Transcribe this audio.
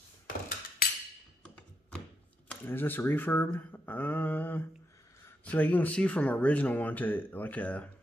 Is this a refurb? So you can see from original one to like a